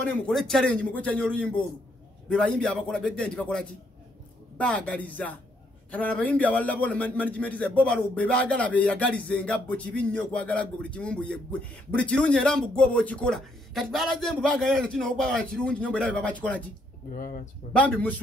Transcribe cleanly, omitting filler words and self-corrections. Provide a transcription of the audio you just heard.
Mukole challenge, mukole challenge oluyimba olwo. Be bayimbi abakola begge nti bakola ki? Baagaliza. Kati abayimbi abalala bona management ze bo balo be baagala beeyagalize nga bo. Kibi nnyo okwagala gwe buli kimu mbu yeggwe, buli kirungi era mbu gwe oba okikola. Kati balaze mbu baagala kino okwagala kirungi nnyo, mbu era be baba bakikola ki? Bambi.